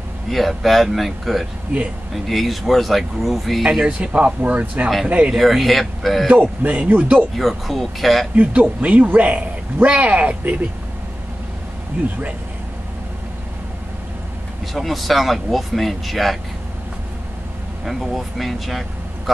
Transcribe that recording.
Yeah, bad meant good. Yeah. And they use words like groovy. And there's hip-hop words now today that mean you're hip. Dope, man. You're dope. You're a cool cat. You dope, man. You rad. Rad, baby. Use rad. You almost sound like Wolfman Jack. Remember Wolfman Jack?